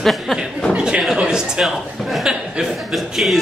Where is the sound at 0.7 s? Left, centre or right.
Right.